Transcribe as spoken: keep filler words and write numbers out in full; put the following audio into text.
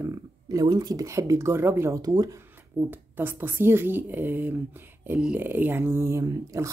لو انت بتحبي تجربي العطور وبتستصيغي يعني.